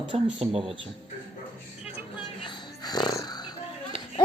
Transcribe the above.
Anlatır mısın babacığım?